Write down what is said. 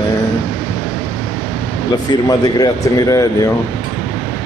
La firma di Creat Me Radio.